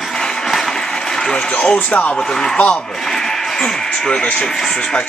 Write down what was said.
Doing it the old style with the revolver. Screw it, let's switch back.